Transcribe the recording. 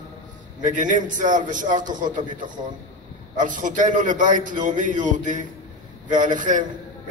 מגינים צה"ל ושאר כוחות הביטחון על זכותנו לבית לאומי יהודי ועליכם.